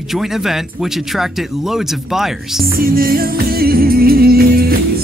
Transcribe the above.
Joint event which attracted loads of buyers.